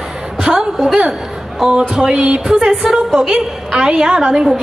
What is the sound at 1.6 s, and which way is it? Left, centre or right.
Speech, right.